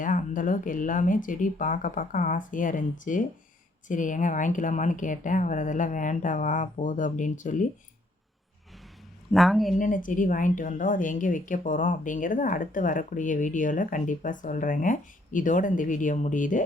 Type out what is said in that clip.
அந்தளவுக்கு எல்லாமே செடி பார்க்க பார்க்க ஆசையாக இருந்துச்சு. சரி ஏங்க வாங்கிக்கலாமான்னு கேட்டேன். அவர் அதெல்லாம் வேண்டாவா போதும் அப்படின்னு சொல்லி நாங்கள் என்னென்ன செடி வாங்கிட்டு வந்தோம், அது எங்கே வைக்க போகிறோம் அப்படிங்கிறத அடுத்து வரக்கூடிய வீடியோவில் கண்டிப்பாக சொல்கிறேங்க. இதோடு இந்த வீடியோ முடியுது.